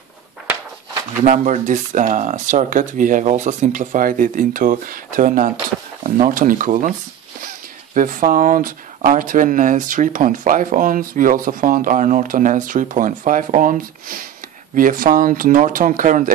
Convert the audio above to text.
Remember this circuit, we have also simplified it into Thevenin and Norton equivalents. We found R Thevenin as 3.5 ohms. We also found R Norton as 3.5 ohms. We have found Norton current.